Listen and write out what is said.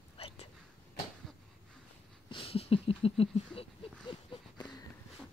What?